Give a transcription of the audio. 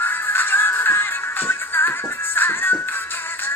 You're fighting for your life inside of.